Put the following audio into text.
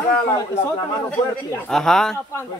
La mano fuerte. Ajá.